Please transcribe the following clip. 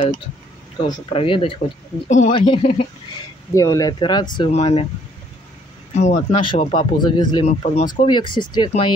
Тоже проведать хоть. Ой, делали операцию маме. Вот, нашего папу завезли мы в Подмосковье к сестре, к моей.